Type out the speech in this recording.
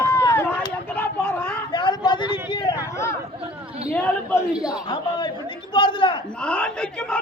நான் எங்கடா போறேன்? மேல பதவிக்கு. மேல பதவிக்கா? ஆமா, இப்ப நிக்க போறதுல. நான் நிக்க.